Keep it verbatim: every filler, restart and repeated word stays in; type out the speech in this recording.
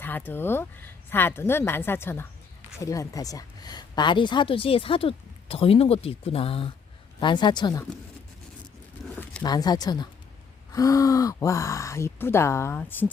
사두, 사두는 만 사천 원. 체리 환타지아. 말이 사두지 사두 더 있는 것도 있구나. 만 사천 원. 만 사천 원. 와, 이쁘다. 진짜.